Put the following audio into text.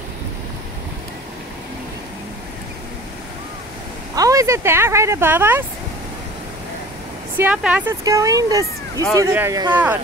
Oh, is it that right above us? See how fast it's going? This, you see the cloud.